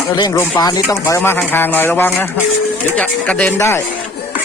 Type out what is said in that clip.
เร่งลมปานนี้ต้องถอยออกมาห่างๆหน่อยระวังนะ เดี๋ยวจะกระเด็นได้